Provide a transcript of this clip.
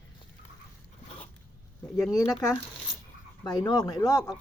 อย่างนี้นะคะ ใบนอกเนี่ยลอกออก